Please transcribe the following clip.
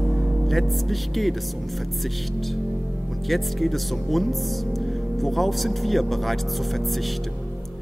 Letztlich geht es um Verzicht. Und jetzt geht es um uns. Worauf sind wir bereit zu verzichten?